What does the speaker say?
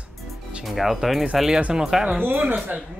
Chingado, todavía ni salía, se enojaron. Algunos.